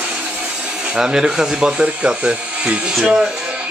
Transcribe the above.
A mně dochází baterka, to je v píči.